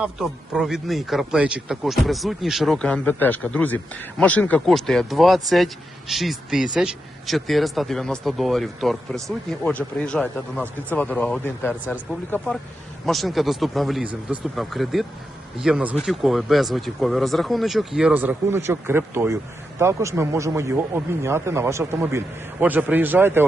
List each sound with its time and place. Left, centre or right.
0.0 s speech: centre